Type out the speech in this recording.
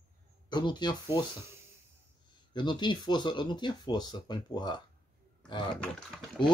Eu não tinha força. Eu não tinha força para empurrar a água.